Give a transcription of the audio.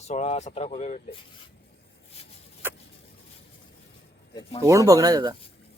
16-17 खोबे भेटले. तोंड बघ ना त्याचा.